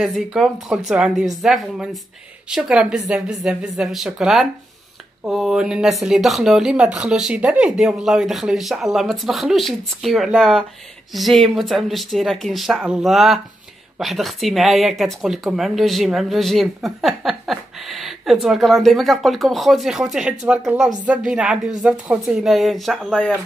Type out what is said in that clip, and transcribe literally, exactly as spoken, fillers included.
يجازيكم، دخلتوا عندي بزاف ومن شكرا بزاف بزاف بزاف، شكرا. والناس اللي دخلوا، اللي ما دخلوش دابا يهديهم الله ويدخلوا ان شاء الله. ما تبخلوش تسكيو على j'aime وتعملوا اشتراك ان شاء الله. واحد أختي معايا كتقول لكم عملوا j'aime عملوا j'aime. تبارك الله، ديما كنقول لكم خوتي خوتي، حيت تبارك الله بزاف بينا، عندي بزاف خوتي هنايا ان شاء الله يا رب.